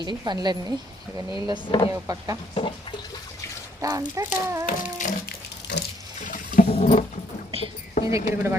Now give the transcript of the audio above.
పనులన్నీ. ఇక నీళ్ళు వస్తున్నాయి ఒక పక్క. మీ దగ్గర కూడా.